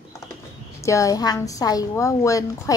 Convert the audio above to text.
Trời hăng say quá quên khoe.